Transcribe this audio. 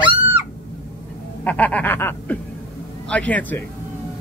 I can't see.